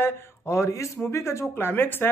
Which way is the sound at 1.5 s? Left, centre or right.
Left.